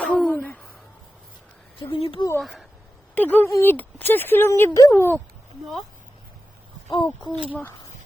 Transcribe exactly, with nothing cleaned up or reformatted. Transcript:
Kur... Tego nie było. Tego nie, przed chwilą nie było. No. O kurwa.